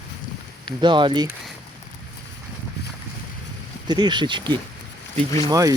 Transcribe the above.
Далі трішечки піднімаю.